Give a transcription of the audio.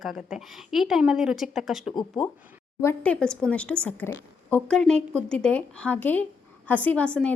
ಆಗುತ್ತೆ. ಈ ಟೈಮಲ್ಲಿ ರುಚಿಗೆ ತಕ್ಕಷ್ಟು ಉಪ್ಪು, 1 ಟೇಬಲ್ ಸ್ಪೂನಷ್ಟು ಸಕ್ಕರೆ. ಒಗ್ಗರಣೆ ಕುದ್ದಿದೆ, ಹಾಗೆ ಹಸಿ ವಾಸನೆ.